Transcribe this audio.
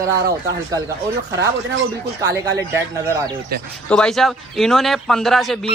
आ रहा होता है हल्का हल्का, और जो ख़राब होते हैं ना वो बिल्कुल काले काले डेड नज़र आ रहे होते हैं। तो भाई साहब इन्होंने 15 से 20।